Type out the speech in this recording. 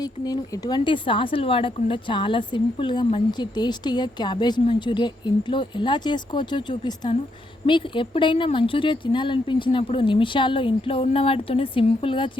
మీకు నేను ఎటువంటి సాసులు వాడకుండా చాలా సింపుల్గా మంచి టేస్టీగా క్యాబేజ్ మంచూరియా ఇంట్లో ఎలా చేసుకోవచ్చో చూపిస్తాను. మీకు ఎప్పుడైనా మంచూరియా తినాలనిపించినప్పుడు నిమిషాల్లో ఇంట్లో ఉన్న వాటితోనే సింపుల్గా.